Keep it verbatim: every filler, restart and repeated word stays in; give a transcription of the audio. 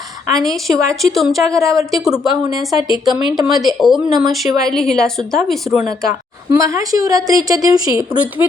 आणि शिवाची तुमच्या घरावरती कृपा होण्यासाठी कमेंटमध्ये ओम नम शिवाय लिहिला सुद्धा विसरू नका. महाशिवरात्रीच्या दिवशी पृथ्वी.